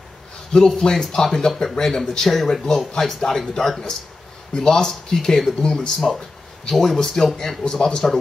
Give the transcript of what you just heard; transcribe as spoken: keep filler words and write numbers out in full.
Little flames popping up at random, the cherry red glow of pipes dotting the darkness. We lost Kike in the gloom and smoke. Joy was still amped, was about to start a